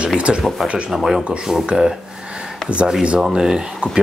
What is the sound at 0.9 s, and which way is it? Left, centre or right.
Speech, centre.